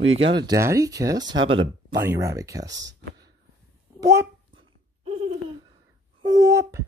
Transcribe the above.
Well, you got a daddy kiss. How about a bunny rabbit kiss? Whoop. Whoop.